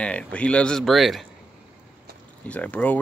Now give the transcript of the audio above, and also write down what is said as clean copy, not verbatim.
But he loves his bread. He's like, bro,